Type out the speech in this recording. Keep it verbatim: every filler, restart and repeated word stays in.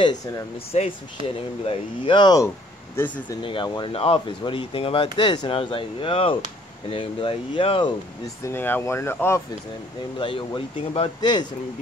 This, and I'm gonna say some shit, and they're gonna be like, yo, this is the nigga I want in the office. What do you think about this? And I was like, yo. And they're gonna be like, yo, this is the nigga I want in the office. And they're gonna be like, yo, what do you think about this? And I'm gonna be